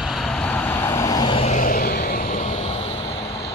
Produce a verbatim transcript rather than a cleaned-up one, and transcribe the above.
(no speech)